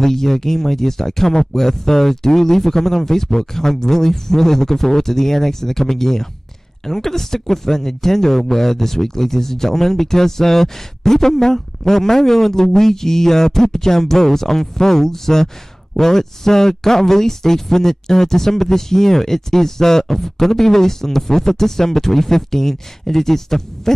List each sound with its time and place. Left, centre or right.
0.0 s speech: centre